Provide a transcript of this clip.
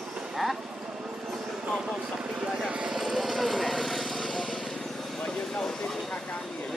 ហ៎? មក12ហើយ។ បើយើងនៅទីថាការងារ។